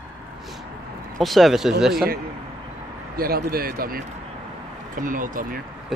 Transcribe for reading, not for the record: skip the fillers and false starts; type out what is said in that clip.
What service is this then? Yeah, that'll be the Dunmuir. Cumbernauld Dunmuir.